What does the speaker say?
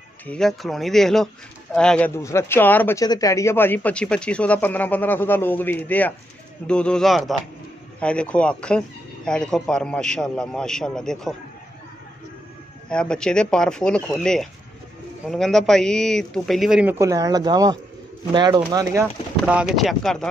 ٹھیک اے، کھلونی دیکھ لو۔ ایہہ ہیگا دوسرا، چار بچے تے ٹیڈی آ بھا جی، 2500-2500 دا، 1500-1500 دا لوک ویچدے آ، 2-2 ہزار دا۔ ایہہ دیکھو اکھ، ایہہ دیکھو پر، ماشاءاللہ، ماشاءاللہ، دیکھو۔ ایہہ بچے دے پر فل کھولے آ۔ اوہنوں کہندا، "بھائی، توں پہلی واری میرے کول لین لگا وا، میں اڈاؤنا نہیں گا، اڈا کے چیک کردا۔"